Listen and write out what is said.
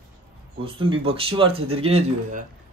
Ghost'un bir bakışı var, tedirgin ediyor ya.